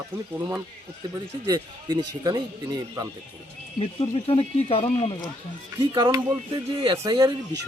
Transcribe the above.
প্রাথমিক অনুমান করতে পেরেছি যে তিনি সেখানেই তিনি প্রাণত্যাগ করেছেন। মৃত্যুর পিছনে কি কারণ মনে করছেন? কি কারণ বলতে যে এসআইআর এর বিষয়।